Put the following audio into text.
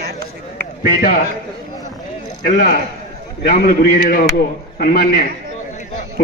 ಪೇಟ ಎಲ್ಲ ಗ್ರಾಮದ ಗುರು ಹಿರಿಯರು ಹಾಗೂ ಸನ್ಮಾನ್ಯ.